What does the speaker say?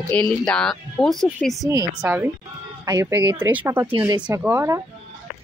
Ele dá o suficiente, sabe? Aí eu peguei 3 pacotinhos desse agora.